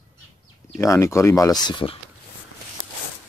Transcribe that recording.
يعني قريب على الصفر.